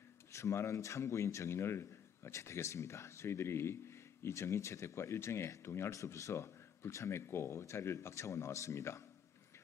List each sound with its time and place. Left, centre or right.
0.3 s speech: left